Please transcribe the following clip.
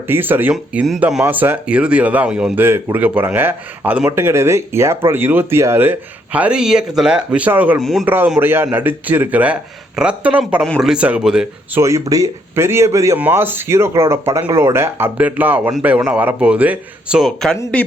டீசரையும் இந்த மாத இறுதியில் தான் அவங்க வந்து கொடுக்க போகிறாங்க. அது மட்டும் கிடையாது, ஏப்ரல் 26 ஹரி இயக்கத்தில் விஷால்கள் மூன்றாவது முறையாக நடிச்சிருக்கிற ரத்தனம் படமும் ரிலீஸ் ஆக போகுது. ஸோ இப்படி பெரிய பெரிய மாஸ் ஹீரோக்களோட படங்களோட அப்டேட்லாம் ஒன் பை ஒன்னாக வரப்போகுது. ஸோ கண்டிப்பாக.